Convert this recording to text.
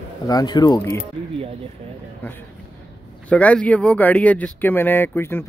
अजान शुरू हो गई है। भी आज खैर है। सो गाइस ये वो गाड़ी है जिसके मैंने कुछ दिन।